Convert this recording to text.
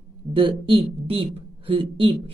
D, ip, dip, H, ip.